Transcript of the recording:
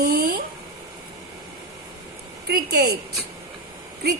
Cricket.